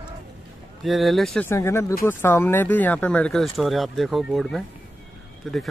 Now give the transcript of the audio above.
ये railway station के ना बिल्कुल सामने भी यहाँ पे मेडिकल स्टोर है, आप देखो बोर्ड में तो दिख।